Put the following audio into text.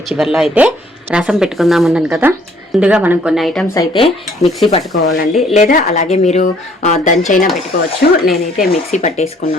చివరిలో అయితే రసం పెట్టుకుందాం అన్నాను కదా. ముందుగా మనం కొన్ని ఐటమ్స్ అయితే మిక్సీ పట్టుకోవాలండి, లేదా అలాగే మీరు దంచైనా పెట్టుకోవచ్చు. నేనైతే మిక్సీ పట్టేసుకున్నాను.